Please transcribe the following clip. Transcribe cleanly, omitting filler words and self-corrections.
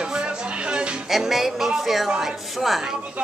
It made me feel like flying.